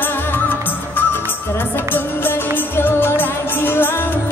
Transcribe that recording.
Terasa kembali gelora jiwa.